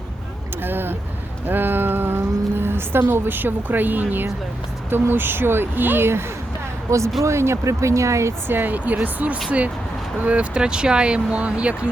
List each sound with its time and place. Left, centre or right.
0.6 s vehicle: right
1.5 s a woman's voice: right
6.9 s speech: right
7.3 s speech: right
8.4 s speech: right